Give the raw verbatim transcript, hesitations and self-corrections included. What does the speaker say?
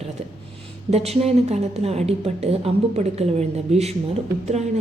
தட்சிணாயன காலத்தில் அடிபட்டு அம்பு படுக்கையில் விழுந்த பீஷ்மர் உத்தராயண.